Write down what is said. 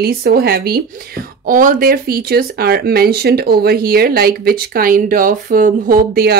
So heavy. All their features are mentioned over here, like which kind of hob they are.